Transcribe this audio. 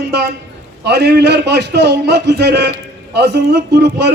Aleviler başta olmak üzere azınlık grupları.